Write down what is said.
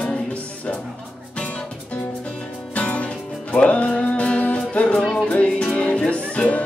Сам. Потрогай небеса.